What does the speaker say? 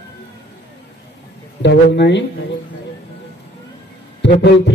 99 333।